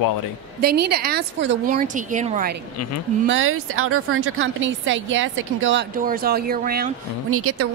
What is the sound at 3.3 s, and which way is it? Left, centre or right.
Speech, right.